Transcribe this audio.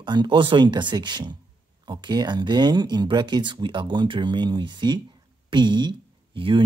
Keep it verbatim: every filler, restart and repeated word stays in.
and also intersection. Okay, and then in brackets we are going to remain with the P union.